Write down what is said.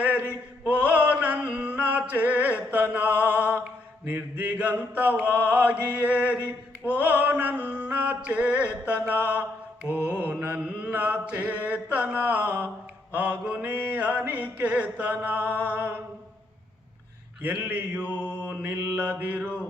ಏರಿ ಓ ನನ್ನ ಚೇತನ, ನಿರ್ದಿಗಂತವಾಗಿ ಏರಿ ಓ ನನ್ನ ಚೇತನ, ಓ ನನ್ನ ಚೇತನ, ಆಗುನಿ ಅನಿಕೇತನ. ಎಲ್ಲಿಯೂ ನಿಲ್ಲದಿರು.